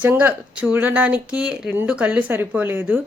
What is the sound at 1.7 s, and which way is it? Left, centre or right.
A woman's voice, right.